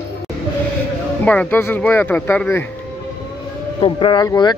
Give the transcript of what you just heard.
Bueno, entonces voy a tratar de comprar algo de